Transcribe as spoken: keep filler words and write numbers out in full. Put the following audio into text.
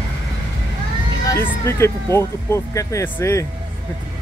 Explica aí pro povo, que o povo quer conhecer.